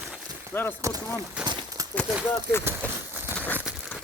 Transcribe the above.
Зараз хочу вам показати.